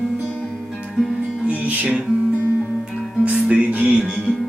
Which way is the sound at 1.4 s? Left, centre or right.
Right.